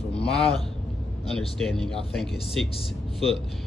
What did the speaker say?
From my understanding, I think it's 6 foot.